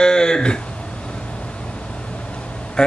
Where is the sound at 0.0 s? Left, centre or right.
Centre.